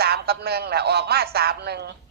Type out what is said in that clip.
3 กับ 1 น่ะ ออกมา 31